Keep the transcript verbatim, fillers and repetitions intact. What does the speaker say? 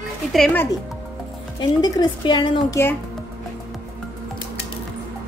ഇത്രയും മതി. എന്ത് ക്രിസ്പിയാണ് നോക്കിയേ.